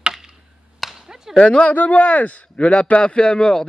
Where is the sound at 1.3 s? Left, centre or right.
Left.